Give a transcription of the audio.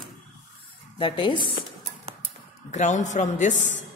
That is ground from this.